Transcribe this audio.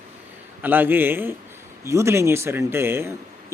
అలాగే యూదులు ఏం చేశారంటే,